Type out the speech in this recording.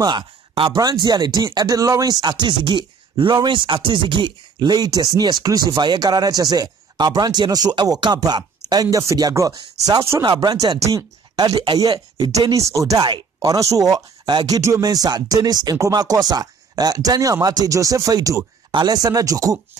A aberanteɛ a ne din de Lawrence Atizigi, Lawrence Atizigi, latest ne exclusive a yɛgara no kyɛ sɛ aberanteɛ no so wɔ camp a ɛnyɛ fidi agorɔ. Saa so na aberanteɛ a din de ɛyɛ Dennis Odai, ɔno nso wɔ Gideon Mensah, Dennis Nkrumah Kosa, Daniel Mate, Joseph Faido, Alexander Juku.